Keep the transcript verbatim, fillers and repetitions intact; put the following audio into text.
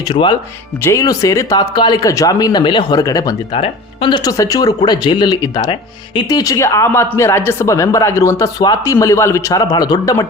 ಕೇಜ್ರಿವಾಲ್ ಜೈಲು ಸೇರಿ ತಾತ್ಕಾಲಿಕ ಜಾಮೀನಿನ ಮೇಲೆ ಹೊರಗಡೆ ಬಂದಿದ್ದಾರೆ. ಒಂದಷ್ಟು ಸಚಿವರು ಕೂಡ ಜೈಲಲ್ಲಿ ಇದ್ದಾರೆ. ಇತ್ತೀಚೆಗೆ ಆಮ್ ಆದ್ಮಿಯ ರಾಜ್ಯಸಭಾ ಮೆಂಬರ್ ಆಗಿರುವಂತಹ ಸ್ವಾತಿ ಮಲಿವಾಲ್ ವಿಚಾರ ಬಹಳ ದೊಡ್ಡ ಮಟ್ಟದಲ್ಲಿ.